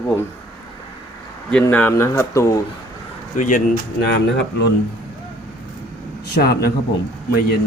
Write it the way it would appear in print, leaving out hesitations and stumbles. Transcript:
ผม เย็นน้ำนะครับตู้เย็นน้ำนะครับลน ชาบนะครับผมไม่เย็น